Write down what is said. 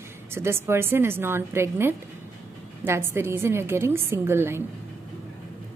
So this person is non-pregnant. That's the reason you're getting single line.